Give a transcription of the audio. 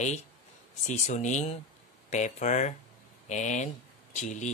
Seasoning, pepper, and chili.